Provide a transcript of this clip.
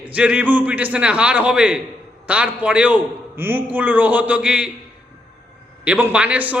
যে রিভিউ পিটিশনে হার হবে, তারপরেও মুকুল রোহতগি এবং বানেশ্বর।